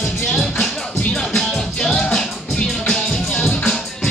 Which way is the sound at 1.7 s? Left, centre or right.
Centre.